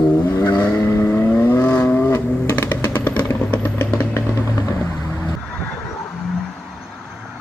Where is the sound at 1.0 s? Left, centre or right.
Left.